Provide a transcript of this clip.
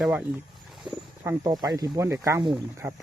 แต่ว่าอีก ฝั่งต่อไปที่บ่ทันได้กางมุ้งครับ